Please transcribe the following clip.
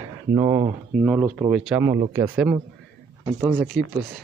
No los aprovechamos lo que hacemos. Entonces aquí pues.